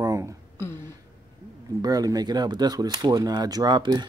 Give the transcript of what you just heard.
Wrong. You can barely make it out, but that's what it's for. Now I drop it.